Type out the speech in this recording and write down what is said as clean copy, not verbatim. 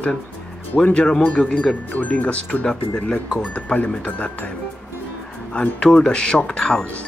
When Jaramogi Oginga Odinga stood up in the LegCo, the parliament at that time, and told a shocked house